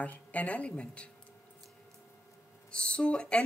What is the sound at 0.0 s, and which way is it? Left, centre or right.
A woman's voice, left.